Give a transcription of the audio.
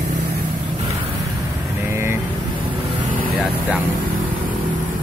Ini ya sedang.